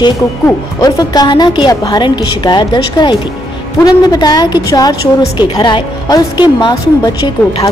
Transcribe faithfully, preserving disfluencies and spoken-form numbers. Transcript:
कुक्कू उर्फ कान्हा के अपहरण की शिकायत दर्ज कराई थी। पूनम ने बताया कि चार चोर उसके घर आए और उसके मासूम बच्चे को उठा।